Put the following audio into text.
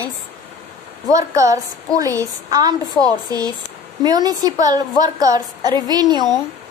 Workers, police, armed forces, municipal workers, revenue.